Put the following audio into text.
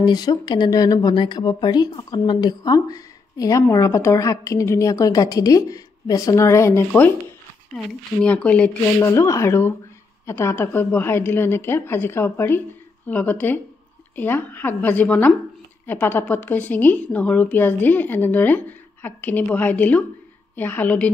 আনিছোঁ, কেনেদৰেনো বনাই খাব পাৰি অকণমান দেখুৱাওঁ। এয়া মৰাপাটৰ শাকখিনি ধুনীয়াকৈ গাঁঠি দি বেচনৰে এনেকৈ ধুনীয়াকৈ লেটিয়াই ল'লোঁ আৰু এটা এটাকৈ বহাই দিলোঁ, এনেকৈ ভাজি খাব পাৰি। লগতে এয়া শাক ভাজি বনাম। এপাত এপাতকৈ ছিঙি নহৰু পিঁয়াজ দি এনেদৰে শাকখিনি বহাই দিলোঁ। এয়া হালধি।